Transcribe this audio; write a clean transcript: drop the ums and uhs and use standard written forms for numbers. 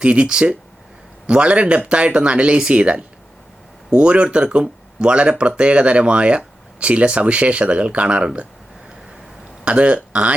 തിരിച്ച് വളരെ ഡെപ്തായിട്ടൊന്ന് അനലൈസ് ചെയ്താൽ ഓരോരുത്തർക്കും വളരെ പ്രത്യേകതരമായ ചില സവിശേഷതകൾ കാണാറുണ്ട്. അത് ആ